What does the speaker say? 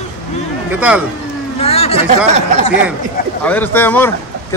¿Qué tal? Ahí está, 100. A ver usted, amor. ¿Qué